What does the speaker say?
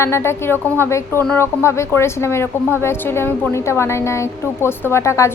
রান্নাটা কীরকম হবে একটু অন্যরকমভাবে করেছিলাম, এরকমভাবে অ্যাকচুয়ালি আমি পনিরটা বানাই না, একটু পোস্ত বাটা কাজু।